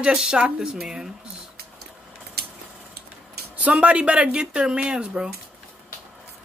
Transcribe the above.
Just shot this man. Somebody better get their mans, bro.